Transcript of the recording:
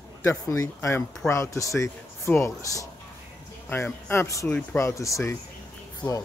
Definitely, I am proud to say flawless. I am absolutely proud to say flawless.